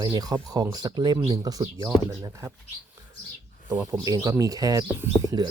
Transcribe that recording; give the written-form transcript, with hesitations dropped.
ไว้ในครอบครองสักเล่มหนึ่งก็สุดยอดแล้วนะครับ ตัวผมเองก็มีแค่เหลือ